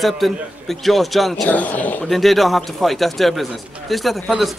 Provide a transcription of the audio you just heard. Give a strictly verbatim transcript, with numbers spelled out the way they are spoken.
Accepting Big Joe's John challenge, but then they don't have to fight. That's their business. Just let the fellas.